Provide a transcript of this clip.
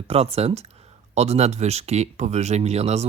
Procent od nadwyżki powyżej 1 000 000 zł.